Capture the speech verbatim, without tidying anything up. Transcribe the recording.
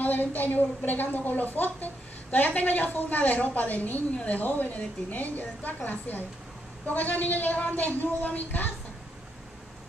Más de veinte años bregando con los fostes. Todavía tengo yo funda de ropa de niños, de jóvenes, de teenagers, de toda clase ahí. Porque esos niños llegaban desnudos a mi casa.